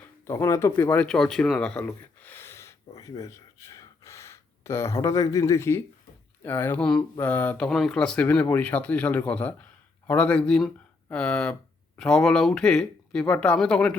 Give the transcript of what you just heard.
তখন এত পেপারের চল ছিল না রাখার লোকের। তা হঠাৎ একদিন দেখি এরকম, তখন আমি ক্লাস সেভেনে পড়ি, 87 সালের কথা। হঠাৎ একদিন সকালবেলা উঠে পেপারটা, আমি তখন একটু।